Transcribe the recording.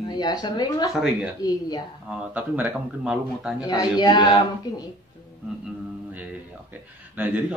Ya sering lah. Sering ya? Iya. Oh, tapi mereka mungkin malu mau tanya kali ya, Bu ya. Mungkin itu. Ya, oke. Nah, jadi.